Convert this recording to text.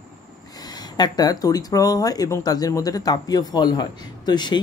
একটা তড়িৎ প্রবাহ হয় এবং তাদের মধ্যে একটা তাপীয় ফল হয়। তো সেই